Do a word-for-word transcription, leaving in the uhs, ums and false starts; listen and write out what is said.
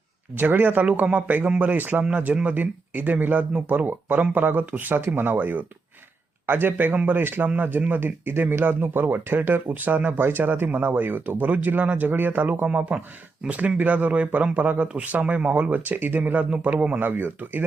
ઝઘડિયા તાલુકામાં પૈગંબરે ઇસ્લામના જન્મદિન ઈદે મિલાદનું પર્વ પરંપરાગત ઉત્સાહથી મનાવાયું હતું. આજે પૈગંબરે ઇસ્લામના જન્મદિન ઈદે મિલાદનું પર્વ ઠેર ઠેર ઉત્સાહ અને ભાઈચારાથી મનાવાયું હતું. ભરૂચ જિલ્લાના ઝઘડિયા તાલુકામાં પણ મુસ્લિમ બિરાદરોએ પરંપરાગત ઉત્સાહમય માહોલ વચ્ચે ઈદે મિલાદનું પર્વ મનાવ્યું હતું. ઈદે.